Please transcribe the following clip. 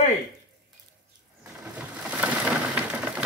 Three.